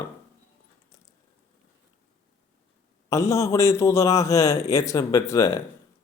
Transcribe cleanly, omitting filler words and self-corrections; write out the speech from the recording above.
அல்லாஹுடைய தூதராக ஏற்றம் பெற்ற.